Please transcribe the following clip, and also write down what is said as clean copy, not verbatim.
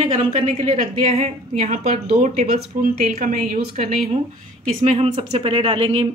गरम करने के लिए रख दिया है। यहाँ पर 2 टेबलस्पून तेल का मैं यूज़ कर रही हूँ। इसमें हम सबसे पहले डालेंगे।